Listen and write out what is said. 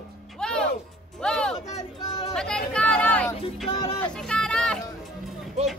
Wow! Wow! Materi karai! Tasi karai!